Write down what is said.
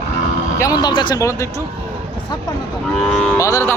কেমন দাম চাচ্ছেন বলেন তো একটু? 56। বাজারে দাম।